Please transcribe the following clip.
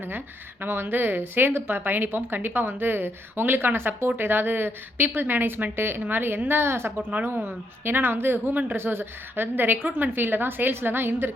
நம்ம வந்து சேர்ந்து பயணிப்போம். கண்டிப்பாக வந்து உங்களுக்கான சப்போர்ட் ஏதாவது பீப்புள் மேனேஜ்மெண்ட்டு இந்த மாதிரி எந்த சப்போர்ட்னாலும், ஏன்னா நான் வந்து ஹியூமன் ரிசோர்ஸ், அதாவது இந்த ரெக்ரூட்மெண்ட் ஃபீல்டில் தான், சேல்ஸில் தான் இருந்திருக்கேன்.